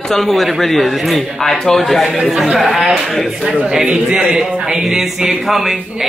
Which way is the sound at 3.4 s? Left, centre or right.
Right.